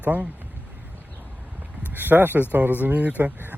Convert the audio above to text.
Та? Ще щось там, розумієте?